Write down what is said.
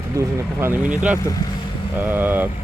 Дуже непоганий міні-трактор.